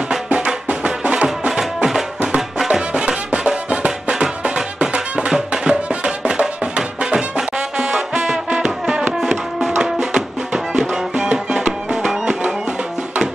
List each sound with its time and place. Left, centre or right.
0.7 s music: right
2.7 s music: centre